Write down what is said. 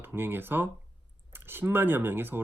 동행해서 10만여 명이 서울.